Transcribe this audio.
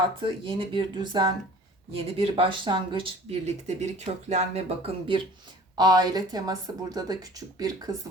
Yeni bir düzen, yeni bir başlangıç, birlikte bir köklenme. Bakın bir aile teması, burada da küçük bir kız.